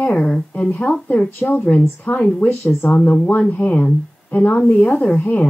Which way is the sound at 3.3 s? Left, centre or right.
Left.